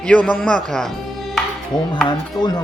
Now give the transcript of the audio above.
Yo mang ma kha. Hom han ton.